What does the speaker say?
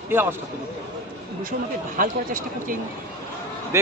এই আওয়াজটা তুলুক। মুসলমানকে ঢাল করার চেষ্টা করছে এই।